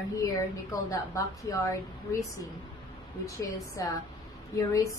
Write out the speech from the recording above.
Here, they call that backyard racing, which is you race.